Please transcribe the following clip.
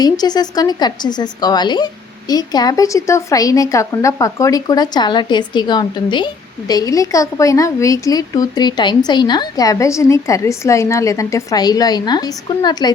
Clean చేసేసుకొని cut చేసేసుకోవాలి. ఈ క్యాబేజీతో ఫ్రైనే కాకుండా పకోడీ కూడా చాలా టేస్టీగా ఉంటుంది. డైలీ కాకపోయినా వీక్లీ 2-3 టైమ్స్ అయినా క్యాబేజీని కర్రీస్లో అయినా లేదంటే ఫ్రైలో అయినా తీసుకున్నట్లయితే.